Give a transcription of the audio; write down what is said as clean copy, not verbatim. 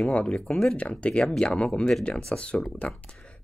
Moduli è convergente che abbiamo convergenza assoluta.